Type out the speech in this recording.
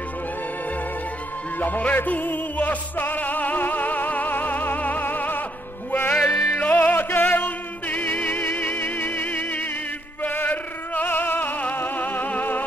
L'amore tuo sarà quello che un dì verrà.